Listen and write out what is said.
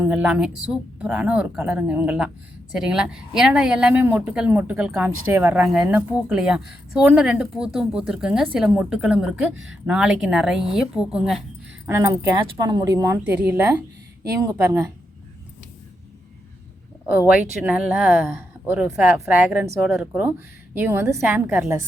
இவங்க எல்லாமே சூப்பரான ஒரு கலருங்க இவங்கெல்லாம். சரிங்களா? என்னடா எல்லாமே மொட்டுக்கள் மொட்டுக்கள் காமிச்சிட்டே வர்றாங்க, என்ன பூக்கலையா? ஸோ 1 2 பூத்தும் பூத்துருக்குங்க, சில மொட்டுக்களும் இருக்குது. நாளைக்கு நிறைய பூக்குங்க. ஆனால் நம்ம கேட்ச் பண்ண முடியுமான்னு தெரியல. இவங்க பாருங்கள், ஒயிட் நல்லா ஒரு ஃப்ராக்ரன்ஸோடு இருக்கிறோம். இவங்க வந்து சாண்ட் கர்லஸ்.